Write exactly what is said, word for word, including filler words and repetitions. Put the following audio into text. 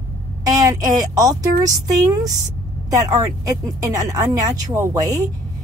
And it alters things that aren't in, in an unnatural way.